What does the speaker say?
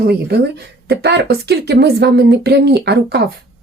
Глибили. Тепер, оскільки ми з вами не прямі, а рукав.